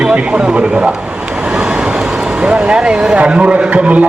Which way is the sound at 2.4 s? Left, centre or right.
Centre.